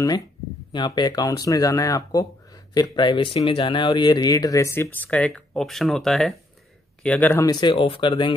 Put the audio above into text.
में यहाँ पे अकाउंट्स में जाना है आपको, फिर प्राइवेसी में जाना है और ये रीड रेसिप्ट्स का एक ऑप्शन होता है कि अगर हम इसे ऑफ कर देंगे।